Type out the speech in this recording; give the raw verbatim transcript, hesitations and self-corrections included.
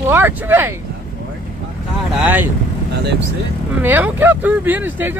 Forte, velho. Tá forte pra caralho. Falei pra você? Mesmo que a turbina esteja